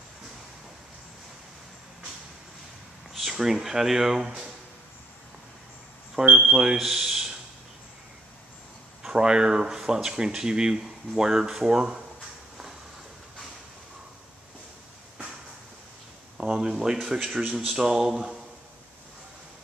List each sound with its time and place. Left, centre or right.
3.1 s speech: centre
6.1 s speech: centre
9.0 s speech: centre
16.3 s speech: centre